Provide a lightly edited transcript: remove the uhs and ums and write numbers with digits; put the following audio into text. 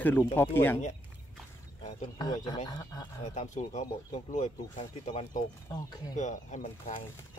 คือหลุมพอเพียง ต้นกล้วยอย่างเงี้ยต้นกล้วยใช่ไหมตามสูตรเขาบอกต้นกล้วยปลูกทางทิศตะวันตก โอเค เพื่อให้มันพราง